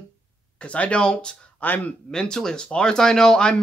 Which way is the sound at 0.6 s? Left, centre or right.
Left.